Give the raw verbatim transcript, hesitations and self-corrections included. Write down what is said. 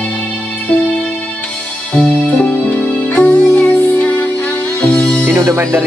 Ini udah main dari